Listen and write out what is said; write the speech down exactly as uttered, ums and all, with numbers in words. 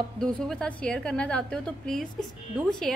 दूसरों के साथ शेयर करना चाहते हो तो please do share.